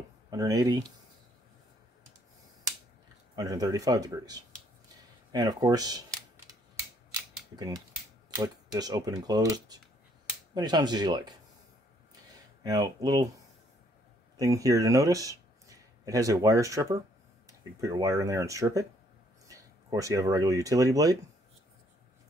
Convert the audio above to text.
180, 135 degrees. And of course, you can click this open and closed many times as you like. Now, a little thing here to notice, it has a wire stripper. You can put your wire in there and strip it. Of course, you have a regular utility blade.